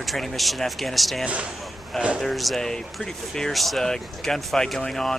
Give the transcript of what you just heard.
Training mission in Afghanistan. There's a pretty fierce gunfight going on.